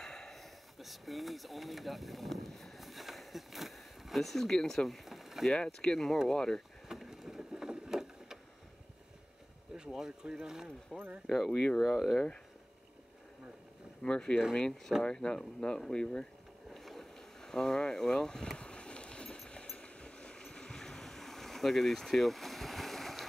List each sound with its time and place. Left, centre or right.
0.0 s a sound: centre
5.5 s speech: centre
6.9 s vehicle: centre
9.9 s speech: centre
10.9 s speech: centre
11.2 s speech: centre
11.5 s speech: centre
11.8 s speech: centre
14.0 s speech: centre
16.7 s vehicle: centre